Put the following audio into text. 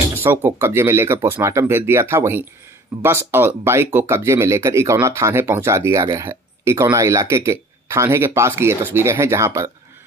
शव को कब्जे में लेकर पोस्टमार्टम भेज दिया था। वहीं बस और बाइक को कब्जे में लेकर इकौना थाने पहुंचा दिया गया है। इकौना इलाके के थाने के पास की ये तस्वीरें हैं, जहां पर